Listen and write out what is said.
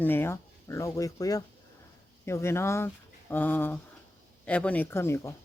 네요. 올라오고 있고요. 여기는 에보니 금이고.